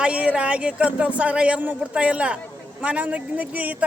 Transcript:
ರಾಗಿ ಕಂತಲ್ ಸರ ಏನು ಬಿಡ್ತಾ ಇಲ್ಲ. ಮನೆ ನುಗ್ಗಿ ನುಗ್ಗಿ ಈ.